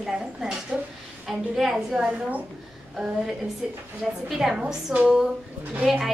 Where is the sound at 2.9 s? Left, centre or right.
Centre.